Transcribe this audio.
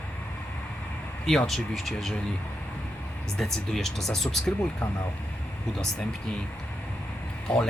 I oczywiście, jeżeli zdecydujesz, to zasubskrybuj kanał, udostępnij.